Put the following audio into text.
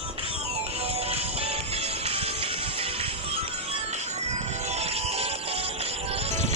(no speech)